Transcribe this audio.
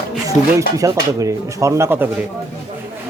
শুভ special কত করে? স্বর্ণা কত করে?